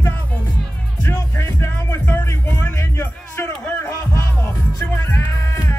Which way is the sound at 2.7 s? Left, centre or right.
Left.